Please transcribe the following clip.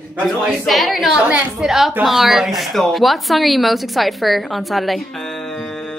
You better not mess it up, Mark. What song are you most excited for on Saturday?